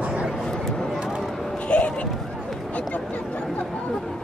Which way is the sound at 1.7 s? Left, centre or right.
Left.